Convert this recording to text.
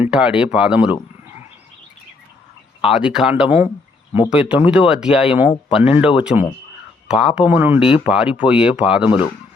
వెంటాడే పాదములు. ఆదికాండము 39వ అధ్యాయము 12వ వచనము. పాపము నుండి పారిపోయే పాదములు.